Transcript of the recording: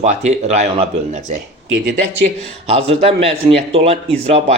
Inzibati rayona bölünəcək. Qeyd edək ki, hazırda məzuniyyətdə olan icra.